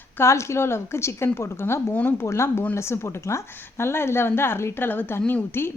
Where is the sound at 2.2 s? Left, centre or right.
Left.